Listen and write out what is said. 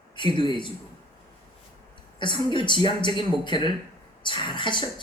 기도해주고 선교 지향적인 목회를 잘 하셨죠.